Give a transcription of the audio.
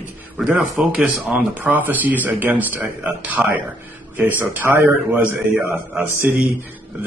We're going to focus on the prophecies against Tyre. Okay, so Tyre was a city.